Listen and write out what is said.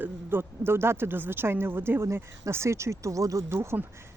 Додати до звичайної води, вони насичують ту воду духом.